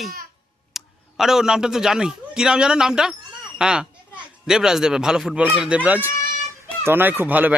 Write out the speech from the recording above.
আরে ওর নামটা তো জানি, কি নাম জানো নামটা? হ্যাঁ, দেবরাজ। দেবরাজ ভালো ফুটবল খেলে দেবরাজ। তনয় খুব ভালো।